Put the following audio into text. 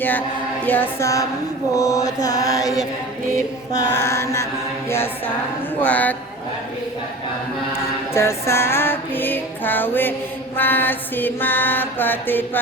Ñāya sambodhāya nibbānāya saṃvattati. Katamā ca sā bhikkhave majjhimā paṭipadā